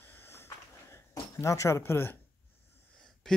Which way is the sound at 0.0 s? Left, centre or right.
Left.